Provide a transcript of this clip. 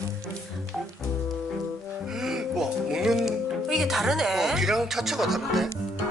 와, 먹는 이게 다르네. 기량 자체가 다른데?